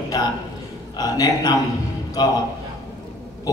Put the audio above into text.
จะ แนะนำก็